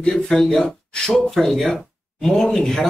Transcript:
फैल गया, शोक फैल गया। मॉर्निंग।